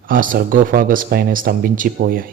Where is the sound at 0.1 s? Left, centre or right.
Right.